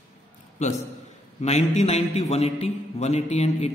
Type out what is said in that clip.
Plus 90, 90, 180, 180 and 80.